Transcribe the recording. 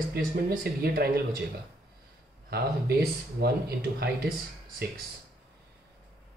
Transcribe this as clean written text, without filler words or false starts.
Displacement में सिर्फ ये ट्रायंगल बचेगा, half base 1 into height is 6।